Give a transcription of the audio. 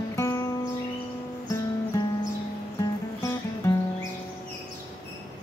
(no speech)